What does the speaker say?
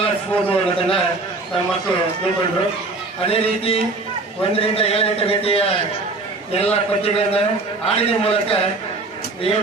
ಹೋಗಲಾಡಿಸ್ಬೋದು ಅನ್ನೋದನ್ನ ನಮ್ಮ ಮಕ್ಕಳು ತಿಳ್ಕೊಂಡ್ರು. ಅದೇ ರೀತಿ 1ರಿಂದ 7ನೇ ತರಗತಿಯ ಎಲ್ಲ ಪದ್ಯಗಳನ್ನ ಹಾಡಿನ ಮೂಲಕ.